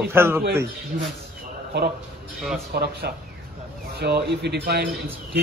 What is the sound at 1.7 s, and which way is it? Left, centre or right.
Speech, right.